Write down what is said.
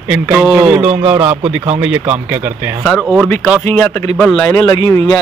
इनका इंटरव्यू लूंगा और आपको दिखाऊंगा ये काम क्या करते हैं। सर और भी काफ़ी हैं, तकरीबन लाइनें लगी हुई हैं।